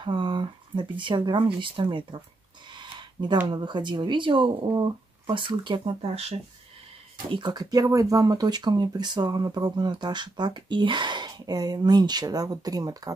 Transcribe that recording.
На 50 грамм здесь 100 метров. Недавно выходило видео о посылке от Наташи. И как и первые два моточка мне присылала на пробу Наташа, так и нынче, да, вот три мотка.